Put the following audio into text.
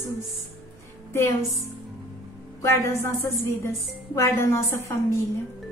Deus, guarda as nossas vidas, guarda a nossa família.